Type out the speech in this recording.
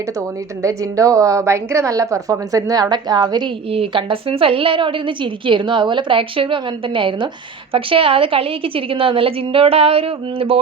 തോന്നിയിട്ടുണ്ട്. ജിൻഡോ ഭയങ്കര നല്ല പെർഫോമൻസ് ആയിരുന്നു അവിടെ. അവർ ഈ കണ്ടസ്റ്റൻസ് എല്ലാവരും അവിടെ ഇരുന്ന് ചിരിക്കുകയായിരുന്നു. അതുപോലെ പ്രേക്ഷകരും അങ്ങനെ തന്നെയായിരുന്നു. പക്ഷേ അത് കളിയാക്കി ചിരിക്കുന്നതെന്നല്ല, ജിന്റോയുടെ ആ ഒരു